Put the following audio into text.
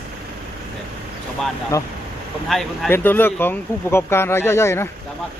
แบบชาวบ้านเรา เนาะ คนไทยคนไทย เป็นตัวเลือกของผู้ประกอบการรายย่อยๆนะ สามารถ